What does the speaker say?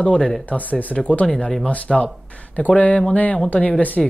ドーレで達成することになりました。で、これもね、本当に嬉しい。